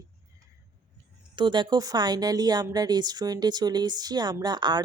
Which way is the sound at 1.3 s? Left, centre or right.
Centre.